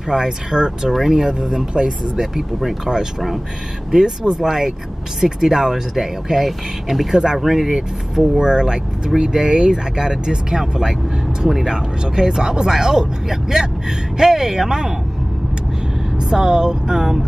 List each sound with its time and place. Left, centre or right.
0.1 s speech: right
1.7 s speech: right
2.3 s speech: centre
8.5 s speech: right
16.2 s speech: right